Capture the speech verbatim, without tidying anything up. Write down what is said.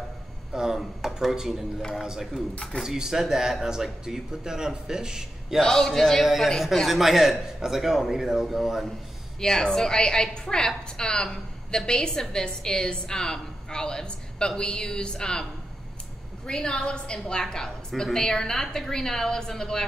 Um, a protein into there. I was like, ooh, because you said that, and I was like, do you put that on fish? Yes. yeah, Oh, did you? Yeah, yeah. Funny. It was in my head. I was like, oh, maybe that'll go on. Yeah, so, so I, I prepped. Um, the base of this is um, olives, but we use um, green olives and black olives. But Mm-hmm. they are not the green olives and the black